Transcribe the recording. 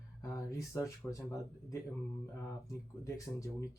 Research করেছেন বা আপনি দেখছেন যে উনি।